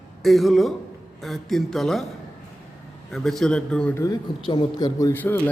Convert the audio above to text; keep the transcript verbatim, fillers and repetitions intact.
এই হলো তিনতলা ব্যাচেলার ডরমিটরি, খুব চমৎকার পরিসর।